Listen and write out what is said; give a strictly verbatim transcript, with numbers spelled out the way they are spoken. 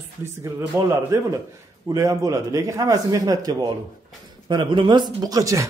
Sutli sigirni bolalarida bular. Ular ham bo'ladi, lekin hammasi mehnatga bog'liq. Mana bunimiz buqacha.